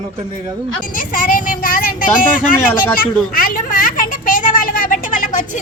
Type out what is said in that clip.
సరే, మేము కాదంటే సంతోషమే వాళ్ళకి ఖర్చుడు. వాళ్ళు మాకంటే పేదవాళ్ళు కాబట్టి వాళ్ళకి వచ్చింది.